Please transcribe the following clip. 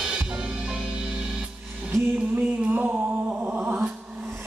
Give me more.